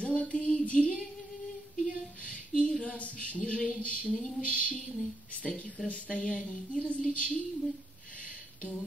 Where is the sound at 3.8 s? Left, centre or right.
Left.